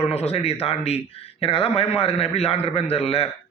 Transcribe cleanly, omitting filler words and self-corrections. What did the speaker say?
சொசைட்டியை தாண்டி. எனக்கு அதான் பயமாக இருக்கு, நான் எப்படி விளாண்டுருப்பேன்னு தெரில.